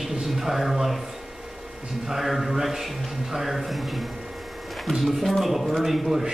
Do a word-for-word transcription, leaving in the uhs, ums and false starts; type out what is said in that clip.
His entire life, his entire direction, his entire thinking. It was in the form of a burning bush.